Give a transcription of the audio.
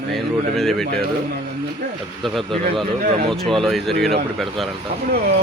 Main road మీద పెట్టారు. పెద్ద పెద్ద రథాలు బ్రహ్మోత్సవాలు అవి జరిగేటప్పుడు పెడతారంట.